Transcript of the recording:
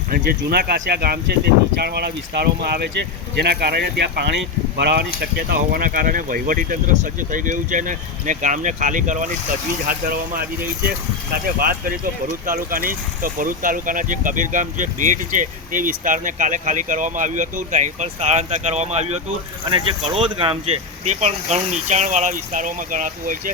જે જૂના કાસિયા ગામ છે તે નીચાણવાળા વિસ્તારોમાં આવે છે, જેના કારણે ત્યાં પાણી ભરાવાની શક્યતા હોવાના કારણે વહીવટીતંત્ર સજ્જ થઈ ગયું છે અને ગામને ખાલી કરવાની તજવીજ હાથ ધરવામાં આવી રહી છે. સાથે વાત કરીએ તો ભરૂચ તાલુકાની, તો ભરૂચ તાલુકાના જે કબીરગામ જે બેટ છે તે વિસ્તારને કાલે ખાલી કરવામાં આવ્યું હતું, ત્યાં પણ સ્થળાંતર કરવામાં આવ્યું હતું. અને જે કડોદ ગામ છે તે પણ ઘણું નીચાણવાળા વિસ્તારોમાં ગણાતું હોય છે.